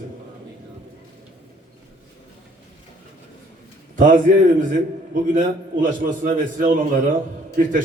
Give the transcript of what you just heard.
Taziye evimizin bugüne ulaşmasına vesile olanlara bir teşekkür.